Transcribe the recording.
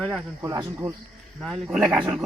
খোল, আসন খোল। খোলে আসন।